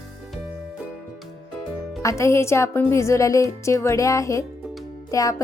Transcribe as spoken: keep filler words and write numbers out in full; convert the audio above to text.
आता हे जे आपण भिजवलेले जे वडे आहेत ते आपण.